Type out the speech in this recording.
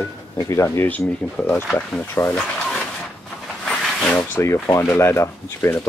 If you don't use them, you can put those back in the trailer. And obviously you'll find a ladder, which being a